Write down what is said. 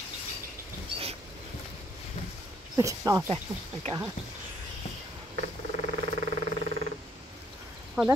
Look at all that. Oh my God. Well, that's